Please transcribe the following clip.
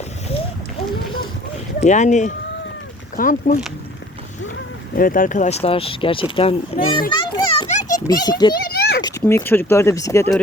Yani kamp mı? Evet arkadaşlar, gerçekten bisiklet, küçük minik çocuklar da bisiklet.